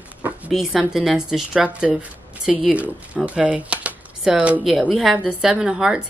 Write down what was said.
be something that's destructive to you, okay? So yeah, we have the Seven of Hearts.